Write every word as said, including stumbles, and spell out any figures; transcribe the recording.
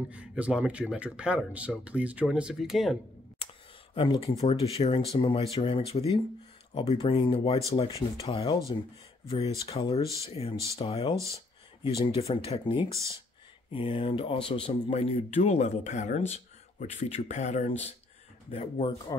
Islamic geometric patterns. So please join us if you can. I'm looking forward to sharing some of my ceramics with you. I'll be bringing a wide selection of tiles in various colors and styles using different techniques, and also some of my new dual level patterns, which feature patterns that work on